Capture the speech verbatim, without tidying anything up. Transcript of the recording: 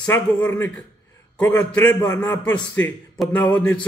Sagovornik koga treba napasti, pod navodnicima.